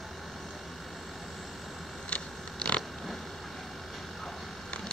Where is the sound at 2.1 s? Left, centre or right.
Left.